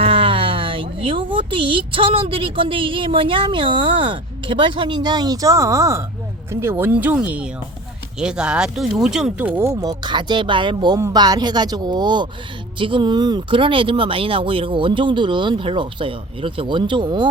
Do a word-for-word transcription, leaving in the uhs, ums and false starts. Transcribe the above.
아, 요것도 이천 원 드릴 건데 이게 뭐냐면 개발선인장이죠. 근데 원종이에요. 얘가 또 요즘 또 뭐 가재발, 뭔발 해가지고 지금 그런 애들만 많이 나오고 이런 원종들은 별로 없어요. 이렇게 원종.